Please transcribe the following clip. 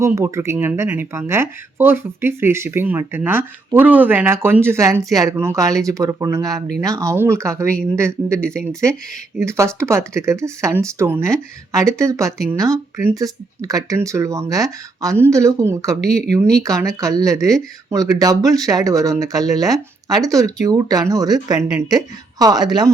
போட்டிருக்கீங்கன்னு தான் நினைப்பாங்க. 450 free shipping மட்டும்தான். உருவம் வேணாம், கொஞ்சம் ஃபேன்சியாக இருக்கணும், காலேஜ் போகிற பொண்ணுங்க அப்படின்னா அவங்களுக்காகவே இந்த டிசைன்ஸு. இது ஃபஸ்ட்டு பார்த்துட்டு இருக்கிறது சன் ஸ்டோனு. அடுத்தது பார்த்தீங்கன்னா பிரின்சஸ் கட்டுன்னு சொல்லுவாங்க. அந்தளவுக்கு உங்களுக்கு அப்படியே யுனிக்கான கல் அது. உங்களுக்கு டபுள் ஷேடு வரும் அந்த கல்லில். அடுத்து ஒரு க்யூட்டான ஒரு பெண்டன்ட்டு. அதெல்லாம்.